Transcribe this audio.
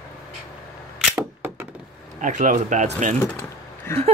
Actually, that was a bad spin.